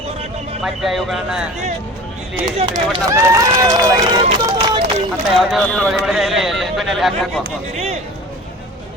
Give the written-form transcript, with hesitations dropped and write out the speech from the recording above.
ಮದ್ಯ ಇವುಗಳನ್ನ ಇಲ್ಲಿ ಪ್ರತಿಭಟನಾ ಸ್ಥಳದಲ್ಲಿ ನಿಷೇಧಿಸಲಾಗಿದೆ. ಅಂತ ಯಾವುದೇ ವಸ್ತುಗಳಿದ್ದರೆ ಇಲ್ಲಿ ಡಸ್ಟ್ಬಿನ್ ಅಲ್ಲಿ ಹಾಕಬೇಕು.